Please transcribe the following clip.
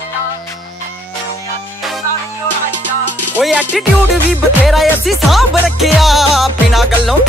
اوئے ایٹیٹیوڈ وی بتھیرا اسیں سانبھ رکھیا، بناں گلوں۔